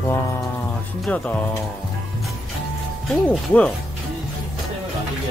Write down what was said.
와, 신기하다. 오, 뭐야? 이 시스템을 만들기.